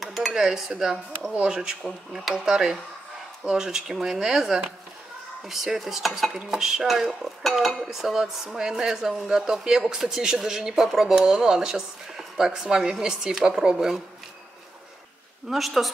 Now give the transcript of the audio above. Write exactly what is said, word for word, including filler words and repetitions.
Добавляю сюда ложечку, не полторы ложечки майонеза. И все это сейчас перемешаю. Ура! И салат с майонезом готов. Я его, кстати, еще даже не попробовала. Ну ладно, сейчас так с вами вместе и попробуем. Ну что, с